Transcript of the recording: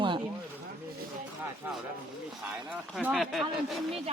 ค่าเช่าแล้วมันไม่ขายนะ เอาลุงจิมมี่จะ